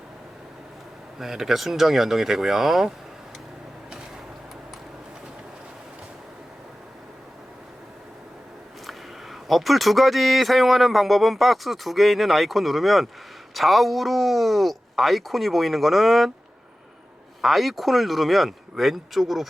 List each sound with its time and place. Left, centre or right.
1.2 s speech: centre
8.9 s speech: centre
17.4 s speech: centre